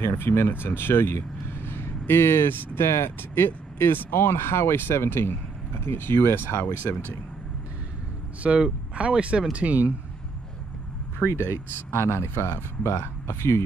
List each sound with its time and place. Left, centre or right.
0.0 s speech: left
8.4 s speech: right
11.3 s speech: left